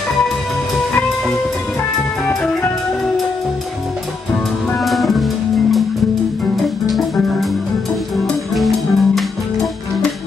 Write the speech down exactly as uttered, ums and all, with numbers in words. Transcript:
(no speech)